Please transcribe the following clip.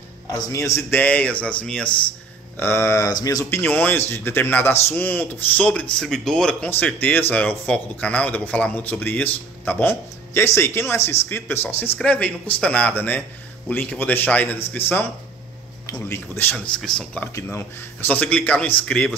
As minhas ideias, as minhas opiniões de determinado assunto, sobre distribuidora, com certeza é o foco do canal, ainda vou falar muito sobre isso, tá bom? E é isso aí, quem não é se inscrito, pessoal, se inscreve aí, não custa nada, né? O link eu vou deixar aí na descrição. O link eu vou deixar na descrição, claro que não. É só você clicar no inscreva.